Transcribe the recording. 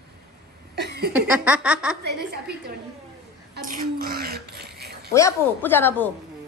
在那小屁墩里。啊不！不要补，不叫他补。